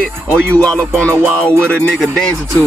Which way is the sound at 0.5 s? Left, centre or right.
Centre.